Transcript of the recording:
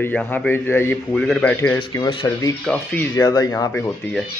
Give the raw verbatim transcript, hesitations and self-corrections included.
यहाँ पे जो है ये फूल कर बैठे हुए हैं, इसकी सर्दी काफ़ी ज़्यादा यहाँ पे होती है।